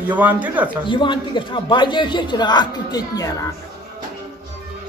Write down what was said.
یِوان تہِ گژھان؟ یِوان تہِ گژھان۔ بعضے ٲسۍ أسۍ راتھ کیُتھ ییٚتہِ نیران۔